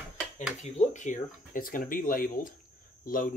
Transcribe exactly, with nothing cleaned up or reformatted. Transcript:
And if you look here, it's gonna be labeled load.